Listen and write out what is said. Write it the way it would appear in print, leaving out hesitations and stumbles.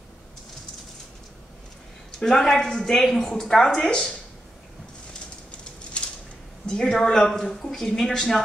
Het is belangrijk dat het deeg nog goed koud is. Want hierdoor lopen de koekjes minder snel